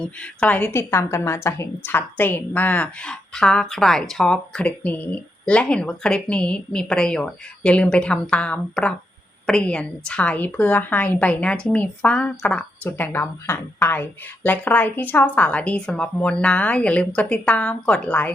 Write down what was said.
ใครที่ติดตามกันมาจะเห็นชัดเจนมาก ถ้าใครชอบคลิปนี้ และเห็นว่าคลิปนี้มีประโยชน์ อย่าลืมไปทำตามปรับเปลี่ยนใช้เพื่อให้ใบหน้าที่มีฝ้ากระจุดด่างดำหายไป และใครที่ชอบสาระดีสำหรับมนนะ อย่าลืมกดติดตามกดไลค์